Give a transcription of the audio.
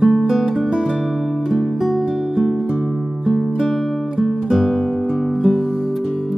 (no speech)